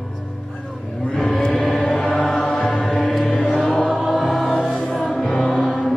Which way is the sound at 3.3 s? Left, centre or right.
Left.